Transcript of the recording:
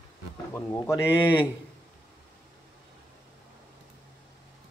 Buồn ngủ quá đi.